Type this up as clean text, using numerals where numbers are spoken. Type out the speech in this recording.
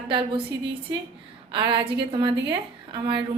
ডাল বসিয়ে দিয়েছি। আর আজকে তোমাদিকে আমার রুম।